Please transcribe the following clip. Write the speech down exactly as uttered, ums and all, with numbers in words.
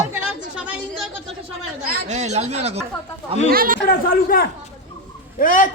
সবাই এনজয় করতেছে, সবাই। এই লাল মিয়া রাখো। চালু কর। এই।